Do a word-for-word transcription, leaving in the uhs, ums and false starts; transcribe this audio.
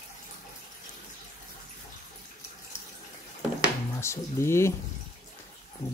Masuk di.